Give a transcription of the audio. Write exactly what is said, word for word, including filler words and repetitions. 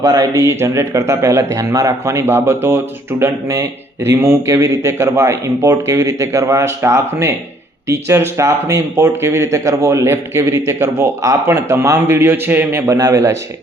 અપાર ID generate કરતા પહેલાં ધ્યાનમાં રાખવાની બાબતો, સ્ટુડન્ટને રિમૂવ કેવી રીતે કરવા, ઇમ્પોર્ટ કેવી રીતે કરવા, સ્ટાફને, ટીચર સ્ટાફને ઇમ્પોર્ટ કેવી રીતે કરવો, લેફ્ટ કેવી રીતે કરવો, આ પણ તમામ વિડીયો છે એ મેં બનાવેલા છે.